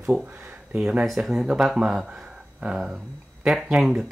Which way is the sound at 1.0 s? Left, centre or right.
Centre.